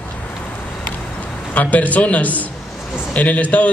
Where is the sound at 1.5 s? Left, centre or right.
Left.